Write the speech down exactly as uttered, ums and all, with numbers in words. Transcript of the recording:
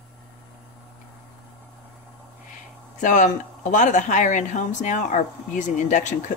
So um, a lot of the higher end homes now are using induction cook.